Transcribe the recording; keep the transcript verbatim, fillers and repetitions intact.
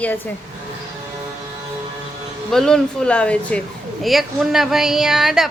ગયા છે, બલૂન ફૂલાવે છે. એક મુન્નાભાઈ અહીંયા આડા.